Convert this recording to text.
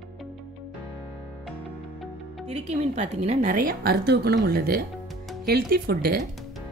திருக்கை மீன் பார்த்திங்கன்னா நிறைய மருத்துவ குணம் உள்ளது. Healthy food.